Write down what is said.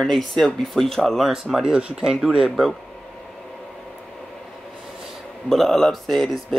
Theyself before you try to learn somebody else. You can't do that, bro. But all I'm saying is, man,